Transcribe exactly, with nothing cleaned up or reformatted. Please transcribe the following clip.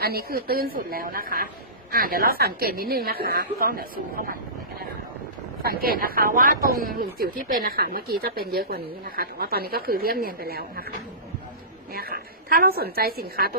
อันนี้คือตื้นสุดแล้วนะคะ อ่าเดี๋ยวเราสังเกตนิดนึงนะคะกล้องเดี๋ยวซูมเข้ามาก็ได้ค่ะ สังเกตนะคะว่าตรงหลุมสิวที่เป็นนะคะเมื่อกี้จะเป็นเยอะกว่านี้นะคะ แต่ว่าตอนนี้ก็คือเรียบเนียนไปแล้วนะคะ เนี่ยค่ะ ถ้าเราสนใจสินค้าตัว